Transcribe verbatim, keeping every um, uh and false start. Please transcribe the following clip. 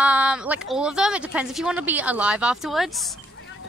Um, like all of them. It depends if you want to be alive afterwards.